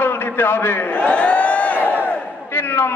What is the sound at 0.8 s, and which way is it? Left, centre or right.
Crowd, left.